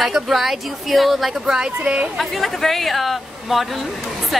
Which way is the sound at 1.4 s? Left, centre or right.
Centre.